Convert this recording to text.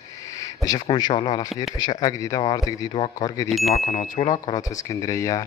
نشوفكم إن شاء الله على خير في شقة جديدة وعرض جديد وعقار جديد مع قناة سوق العقارات في اسكندرية.